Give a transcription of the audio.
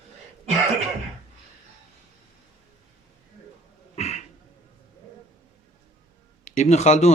İbn Haldun.